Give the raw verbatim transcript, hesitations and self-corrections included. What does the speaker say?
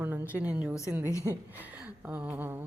నుంచి నేను చూసింది. ఆ,